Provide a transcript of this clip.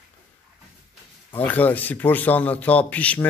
Arkadaş spor salonuna ta pişme.